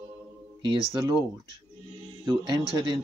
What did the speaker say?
He is the Lord, who entered into